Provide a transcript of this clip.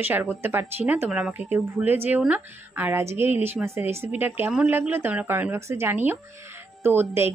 Share করতে পারছি না, তোমরা আমাকে কেউ ভুলে যেও না। আর আজকের ইলিশ মাছের রেসিপিটা কেমন লাগলো তোমরা কমেন্ট বক্সে জানিও। তো।